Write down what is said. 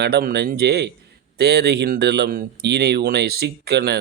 மடம் நெஞ்சே தேறுகின்றிலம் இனி உனை சிக்கென.